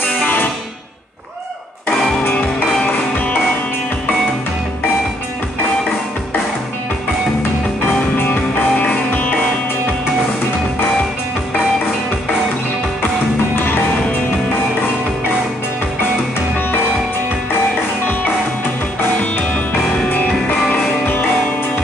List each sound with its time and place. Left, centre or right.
0.2 s music: left
8.2 s music: left